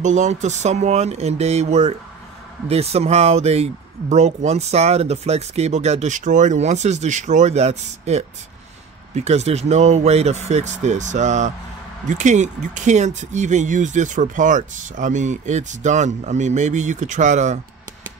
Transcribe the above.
Belonged to someone and they somehow broke one side and the flex cable got destroyed. And once it's destroyed, that's it, because there's no way to fix this. You can't even use this for parts. I mean, it's done. I mean, maybe you could try to